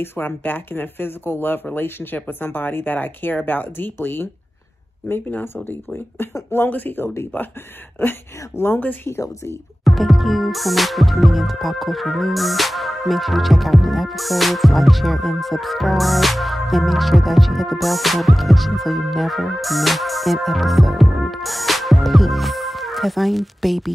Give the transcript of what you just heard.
Where I'm back in a physical love relationship with somebody that I care about deeply. Maybe not so deeply. Long as he go deep. Long as he go deep. Thank you so much for tuning into Pop Culture News. Make sure you check out new episodes, like, share, and subscribe. And make sure that you hit the bell for notifications so you never miss an episode. Peace. Because I'm baby.